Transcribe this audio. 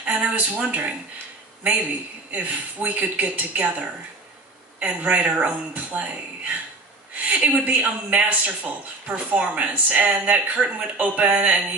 And I was wondering, maybe if we could get together and write our own play. It would be a masterful performance, and that curtain would open and